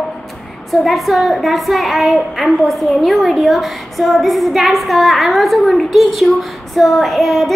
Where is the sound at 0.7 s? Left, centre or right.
Centre.